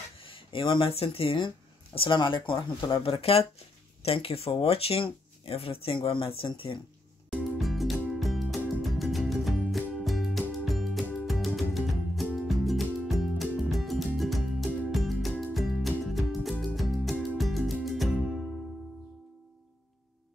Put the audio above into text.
Waa mahadsantihiin. Asalaamu calaykum waraxmatullahi wabarakaat. Thank you for watching everything. Waa mahadsantihiin.